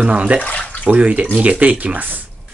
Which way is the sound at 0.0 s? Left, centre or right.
Right.